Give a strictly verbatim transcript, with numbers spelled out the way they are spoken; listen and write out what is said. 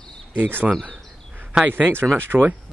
Excellent. Hey, thanks very much, Troy.